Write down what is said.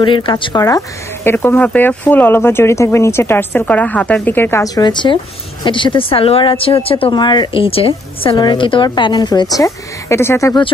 জরির কাজ করা, এরকম ভাবে ফুল অল ওভার জরি থাকবে, নিচে টার্সেল করা, হাতার দিকের কাজ রয়েছে। এটার সাথে সালোয়ার আছে হচ্ছে তোমার, এই যে সালোয়ারের কি তোমার প্যানেল রয়েছে। এটার সাথে থাকবে হচ্ছে।